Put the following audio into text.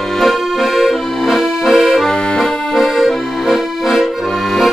(no speech)